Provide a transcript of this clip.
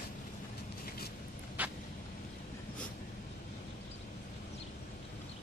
(no speech)